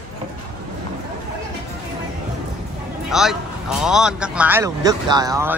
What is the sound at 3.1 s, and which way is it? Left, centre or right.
A man's voice, centre.